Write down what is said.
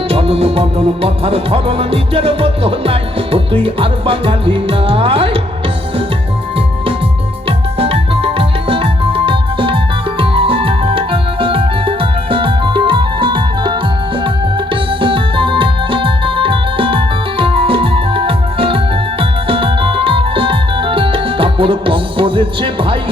চলন বলন কথার ধরন নিজের মতো নাই, ও তুই আর বাঙালি নাই। কাপড় কম পরেছে ভাই।